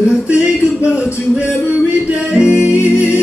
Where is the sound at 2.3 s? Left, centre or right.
Right.